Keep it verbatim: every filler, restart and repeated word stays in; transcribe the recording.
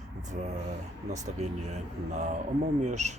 W nastawienie na omomierz.